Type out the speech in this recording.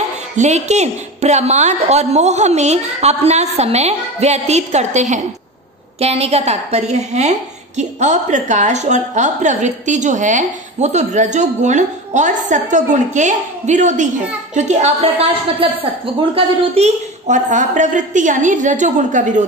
लेकिन प्रमाद और मोह में अपना समय व्यतीत करते हैं। कहने का तात्पर्य है कि अप्रकाश और अप्रवृत्ति जो है वो तो रजोगुण और सत्वगुण के विरोधी है, क्योंकि अप्रकाश मतलब सत्वगुण का विरोधी और अप्रवृत्ति यानी रजोगुण का विरोधी।